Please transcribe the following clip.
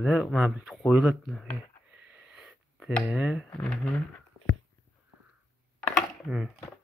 Да, мына бүйтіп қойылады. Так.